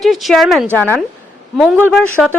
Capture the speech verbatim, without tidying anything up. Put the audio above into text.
Chairman জানান, মঙ্গলবার সতেরো।